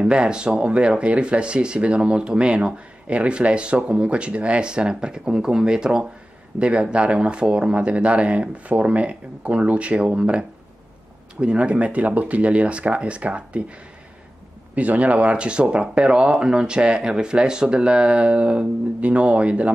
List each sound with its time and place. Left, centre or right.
0.0 s speech: centre
14.8 s speech: right